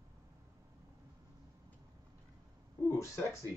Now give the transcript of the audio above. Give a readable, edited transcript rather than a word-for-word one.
Ooh, sexy.